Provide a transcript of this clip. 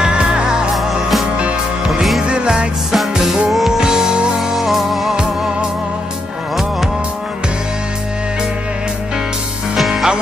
I'm easy like Sunday morning.